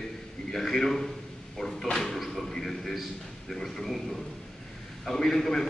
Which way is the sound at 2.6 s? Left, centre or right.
Centre.